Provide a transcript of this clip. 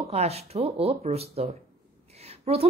কাষ্ঠ ও প্রস্তর। প্রথম।